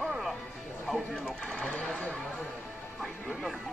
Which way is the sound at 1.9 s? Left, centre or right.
Centre.